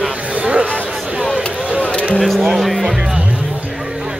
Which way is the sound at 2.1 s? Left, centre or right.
Centre.